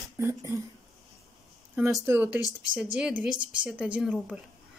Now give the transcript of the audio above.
Она стоила 359, 251 рубль.